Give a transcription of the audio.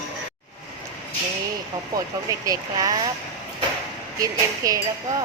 นี่ของโปรดของเด็กๆครับ กิน MK แล้วก็